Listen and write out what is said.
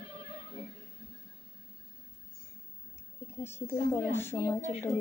এখানে সিঁদুর পরার সময় চুলটা।